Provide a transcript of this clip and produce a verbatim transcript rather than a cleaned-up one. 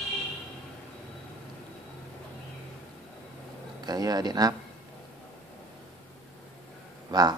Cái điện áp vào.